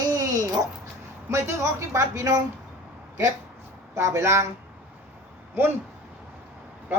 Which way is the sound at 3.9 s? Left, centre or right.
Right.